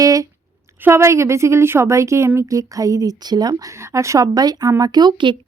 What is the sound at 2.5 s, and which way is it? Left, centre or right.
Speech, right.